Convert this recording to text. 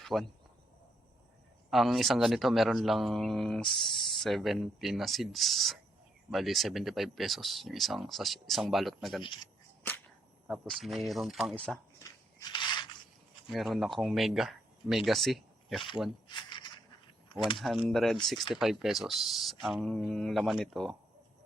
F1. Ang isang ganito meron lang 70 na seeds. Bali 75 pesos yung isang balot na ganito. Tapos mayroon pang isa. Meron akong Mega C F1. 165 pesos. Ang laman nito.